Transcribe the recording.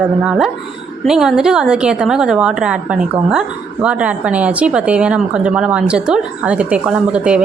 நீங்கள் வந்துட்டு அதுக்கேற்ற மாதிரி கொஞ்சம் வாட்டர் ஆட் பண்ணிக்கோங்க. வாட்டர் ஆட் பண்ணியாச்சு. இப்போ தேவையான கொஞ்சமாக மஞ்சத்தூள், அதுக்கு குழம்புக்கு தேவையான.